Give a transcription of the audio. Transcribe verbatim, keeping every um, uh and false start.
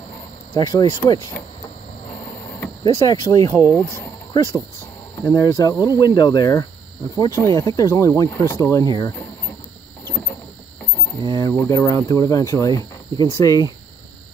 It's actually a switch. This actually holds crystals. And there's a little window there. Unfortunately, I think there's only one crystal in here. And we'll get around to it eventually. You can see.